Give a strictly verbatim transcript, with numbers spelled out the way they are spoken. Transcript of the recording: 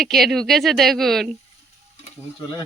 কে ঢুকেছে দেখুন। তুমি চলে।